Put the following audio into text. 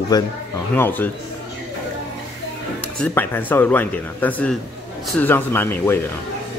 分啊，很好吃，只是摆盘稍微乱一点啊，但是事实上是蛮美味的啊。